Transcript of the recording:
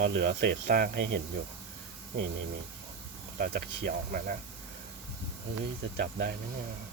เหลือเศษซากให้เห็นอยู่ นี่นี่นี่ เราจะเขี่ยออกมานะ เฮ้ย จะจับได้ไหมเนี่ย